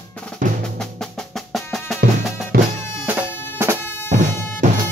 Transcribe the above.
(no speech)